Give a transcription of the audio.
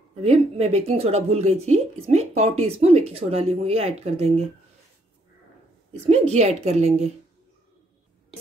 अभी मैं baking soda भूल गई थी, इसमें 1/4 teaspoon baking soda ली हूँ, ये ऐड कर देंगे। इसमें घी ऐड कर लेंगे।